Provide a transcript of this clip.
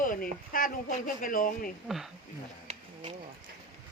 นี่ ถ้าลุงพลขึ้นไปร้องนี่